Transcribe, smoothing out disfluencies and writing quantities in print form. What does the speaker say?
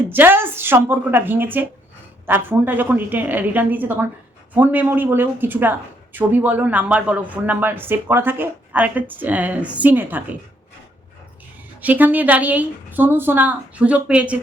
Just সম্পর্কটা ভেঙেছে, তার ফোনটা যখন রিটার্ন দিয়েছে তখন ফোন মেমোরি বলেও কিছুটা ছবি বলো, নাম্বার বলো, phone number save করা থাকে, আর একটা সিমে থাকে। সেখান দিয়ে দাঁড়িয়েই সোনু সোনা সুযোগ পেয়েছে।